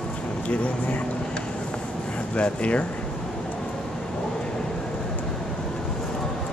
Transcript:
Get in there, grab that air.